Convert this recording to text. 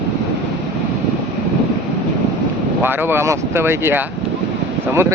वारो बघा मस्त पैकी या समुद्र.